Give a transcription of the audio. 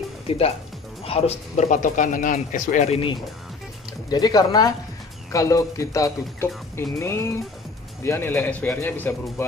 Tidak harus berpatokan dengan SWR ini. Jadi karena kalau kita tutup ini, dia nilai SWR-nya bisa berubah.